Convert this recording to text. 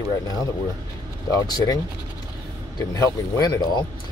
Right now that we're dog sitting. Didn't help me win at all.